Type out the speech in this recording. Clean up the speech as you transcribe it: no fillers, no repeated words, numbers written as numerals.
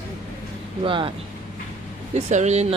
Right. These are really nice.